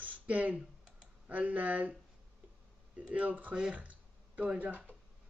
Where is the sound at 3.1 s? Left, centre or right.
Right.